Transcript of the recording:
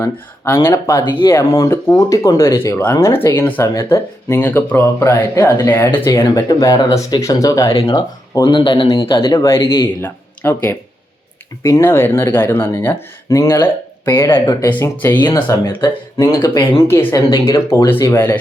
അങ്ങനെ പതിയെ എമൗണ്ട് കൂട്ടിക്കൊണ്ടുവരിക ചെയ്യുള്ളൂ. അങ്ങനെ ചെയ്യുന്ന സമയത്ത് നിങ്ങൾക്ക് പ്രോപ്പറായിട്ട് അതിൽ ആഡ് ചെയ്യാനും പറ്റും. വേറെ റെസ്ട്രിക്ഷൻസോ കാര്യങ്ങളോ ഒന്നും തന്നെ നിങ്ങൾക്ക് അതിൽ വരികയില്ല. ഓക്കെ, പിന്നെ വരുന്നൊരു കാര്യം എന്ന് പറഞ്ഞു കഴിഞ്ഞാൽ, നിങ്ങൾ പെയ്ഡ് അഡ്വർടൈസിങ് ചെയ്യുന്ന സമയത്ത് നിങ്ങൾക്കിപ്പോൾ ഇൻ കേസ് എന്തെങ്കിലും പോളിസി വയലേഷൻ.